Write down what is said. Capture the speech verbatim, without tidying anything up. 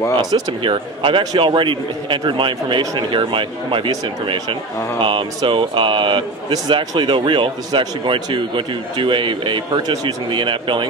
Wow. Uh, system here. I've actually already entered my information here, my, my Visa information. Uh-huh. Um, so uh, this is actually, though, real. This is actually going to going to do a, a purchase using the in-app billing.